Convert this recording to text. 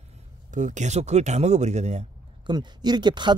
계속 그걸 다 먹어버리거든요. 그럼 이렇게.